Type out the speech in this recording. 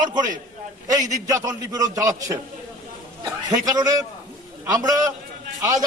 করে এই নির্যাতন নিপীড়ন চালাচ্ছে। সেই কারণে আমরা আজ।